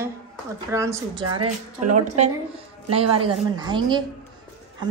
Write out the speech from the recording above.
और प्रांशु जा रहे हैं प्लॉट पे, नए वाले घर में नहाएंगे। हम।